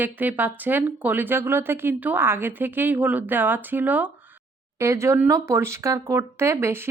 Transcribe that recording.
দেখতেই পাচ্ছেন কলিজাগুলোতে কিন্তু আগে থেকেই হলুদ দেওয়া ছিল, এজন্য পরিষ্কার করতে বেশি।